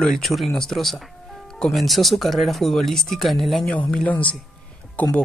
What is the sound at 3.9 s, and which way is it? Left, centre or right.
Speech, left.